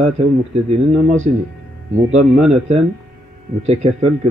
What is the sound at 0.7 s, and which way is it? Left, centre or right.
Speech, right.